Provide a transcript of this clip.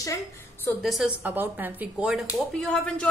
So this is about pemphigoid. Hope you have enjoyed.